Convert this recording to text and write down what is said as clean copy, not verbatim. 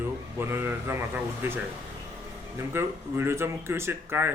बनवण्याचा माझा उद्देश आहे. नेमकं व्हिडिओचा मुख्य विषय काय?